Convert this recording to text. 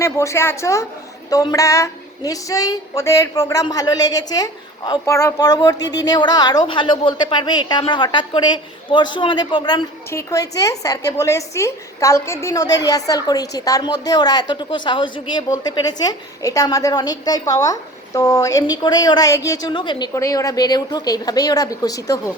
বসে আছো তোমরা নিশ্চয়ই ওদের প্রোগ্রাম ভালো লেগেছে। পরবর্তী দিনে ওরা আরও ভালো বলতে পারবে। এটা আমরা হঠাৎ করে পরশু আমাদের প্রোগ্রাম ঠিক হয়েছে, স্যারকে বলে এসেছি, কালকের দিন ওদের রিহার্সাল করিয়েছি, তার মধ্যে ওরা এতটুকু সাহস জুগিয়ে বলতে পেরেছে, এটা আমাদের অনেকটাই পাওয়া। তো এমনি করেই ওরা এগিয়ে চলুক, এমনি করেই ওরা বেড়ে উঠুক, এইভাবেই ওরা বিকশিত হোক।